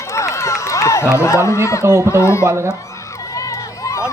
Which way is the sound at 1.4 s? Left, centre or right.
Left.